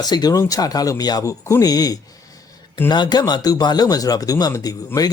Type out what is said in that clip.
စိတ်တုံးလုံးချထားလို့မရဘူး။အခုနေအနာဂတ်မှာ သူဘာလုပ်မယ်ဆိုတာဘယ်သူမှမသိဘူး။ အမေရိ